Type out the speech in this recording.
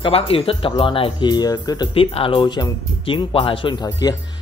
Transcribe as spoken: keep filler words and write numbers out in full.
Các bác yêu thích cặp loa này thì cứ trực tiếp alo cho em Chiến qua hai số điện thoại kia.